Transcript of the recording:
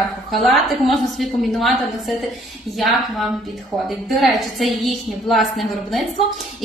Халатик можна собі комбінувати, носити, як вам підходить. До речі, це їхнє власне виробництво.